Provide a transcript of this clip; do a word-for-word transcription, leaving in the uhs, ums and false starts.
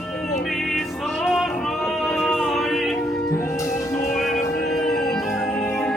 Tu mi sarai tutto il futuro.